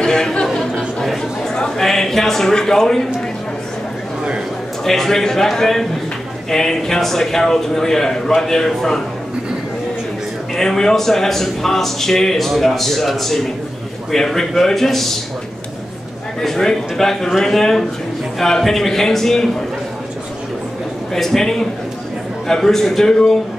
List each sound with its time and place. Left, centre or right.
0.0 s speech: centre
0.6 s a sound: centre
1.0 s a man's voice: centre
4.8 s a man's voice: centre
10.5 s a man's voice: centre
16.3 s a man's voice: centre
21.1 s a man's voice: centre